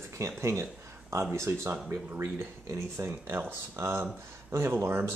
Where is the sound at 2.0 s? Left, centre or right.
Right.